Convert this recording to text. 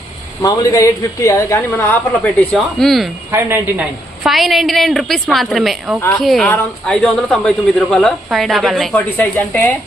మామూలుగా 850, కానీ మనం ఆఫర్ లో పెట్టేసాం, 599. ₹599 మాత్రమే, ఓకే. 599 రూపాయలు. 599. 40 సైజ్ అంటే.